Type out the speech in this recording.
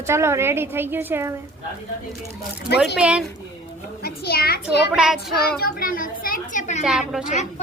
ચલો, રેડી થઈ ગયું છે હવે. બોલપેન. પછી આ છે ચોપડા. આપણા છ ચોપડાનો સેટ છે, પણ આપણો છે.